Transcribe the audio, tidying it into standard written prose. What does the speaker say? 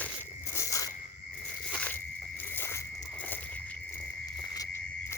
(no speech)